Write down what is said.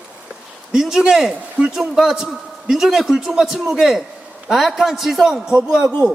민중의 굴종과 침묵에 나약한 지성 거부하고.